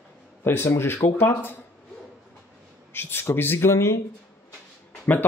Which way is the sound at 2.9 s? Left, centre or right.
Left.